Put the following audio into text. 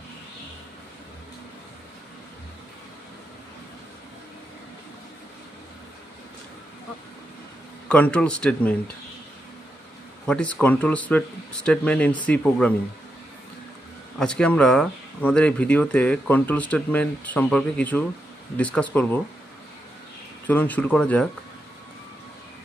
Control statement. What is control statement in C programming? আজকে আমরা আমাদের এই ভিডিওতে কন্ট্রোল স্টেটমেন্ট সম্পর্কে কিছু ডিসকাস করব। চলুন শুরু করা যাক।